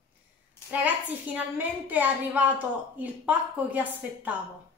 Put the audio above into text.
Ragazzi, finalmente è arrivato il pacco che aspettavo.